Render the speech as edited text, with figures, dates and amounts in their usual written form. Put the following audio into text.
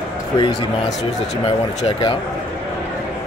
Crazy monsters that you might want to check out.